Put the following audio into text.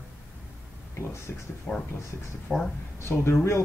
Plus 64 plus 64. So the real